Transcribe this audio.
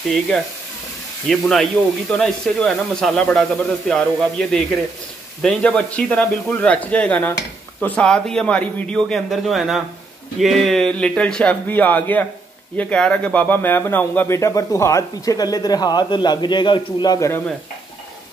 ठीक है, ये बुनाई होगी तो ना इससे जो है ना मसाला बड़ा ज़बरदस्त तैयार होगा। अब ये देख रहे दही जब अच्छी तरह बिल्कुल रच जाएगा ना, तो साथ ही हमारी वीडियो के अंदर जो है ना ये लिटिल शेफ भी आ गया। ये कह रहा कि बाबा मैं बनाऊंगा बेटा, पर तू हाथ पीछे कर ले, तेरे हाथ लग जाएगा, चूल्हा गर्म है।